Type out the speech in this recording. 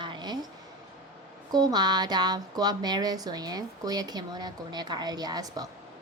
တယ်ကိုမှာဒါကိုက married ဆိုရင်ကိုရဲ့ခင်ပွန်းနဲ့ကိုနဲ့က alias ပေါ့။